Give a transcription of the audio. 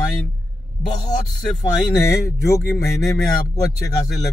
बहुत से फाइन है जो कि महीने में आपको अच्छे खासे लग।